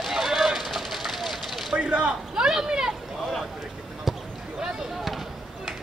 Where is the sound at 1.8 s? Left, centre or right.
Right.